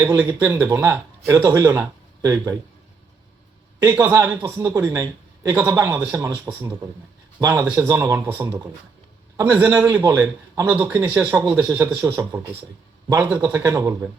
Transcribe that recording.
বলে কি প্রেম দেবো না? এটা তো হইল না শরীফ ভাই। এই কথা আমি পছন্দ করি নাই, এই কথা বাংলাদেশের মানুষ পছন্দ করে নাই, বাংলাদেশের জনগণ পছন্দ করে নাই। আপনি জেনারেলি বলেন আমরা দক্ষিণ এশিয়ার সকল দেশের সাথে সুসম্পর্ক চাই, ভারতের কথা কেন বলবেন?